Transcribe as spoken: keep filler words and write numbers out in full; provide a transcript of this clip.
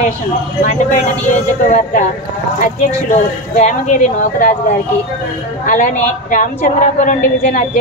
మండపేట నియోజకవర్గ అధ్యక్షులు వేమగిరి నూకరాజు గారికి, అలానే రామచంద్రాపురం డివిజన్ అధ్యక్షులు.